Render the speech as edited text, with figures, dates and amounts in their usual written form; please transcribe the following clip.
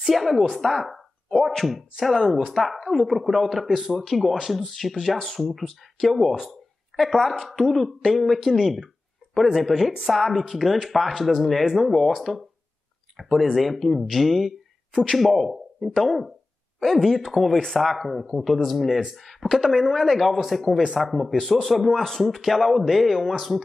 Se ela gostar, ótimo. Se ela não gostar, eu vou procurar outra pessoa que goste dos tipos de assuntos que eu gosto. É claro que tudo tem um equilíbrio. Por exemplo, a gente sabe que grande parte das mulheres não gostam, por exemplo, de futebol. Então, eu evito conversar com todas as mulheres, porque também não é legal você conversar com uma pessoa sobre um assunto que ela odeia, um assunto